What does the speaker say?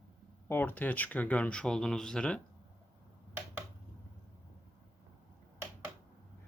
Ortaya çıkıyor görmüş olduğunuz üzere.